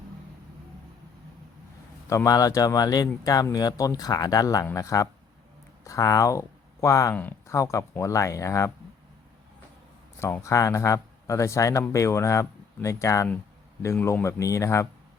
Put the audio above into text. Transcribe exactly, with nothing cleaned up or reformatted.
ต่อมาเราจะมาเล่นกล้ามเนื้อต้นขาด้านหลังนะครับ เท้ากว้างเท่ากับหัวไหล่นะครับ สองข้างนะครับ เราจะใช้ดัมเบลนะครับ ในการดึงลงแบบนี้นะครับ